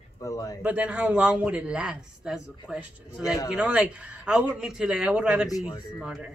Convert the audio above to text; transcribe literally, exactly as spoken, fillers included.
But like, But then how long would it last? That's the question. So like you know, like I would me too. Like I would rather be smarter. smarter.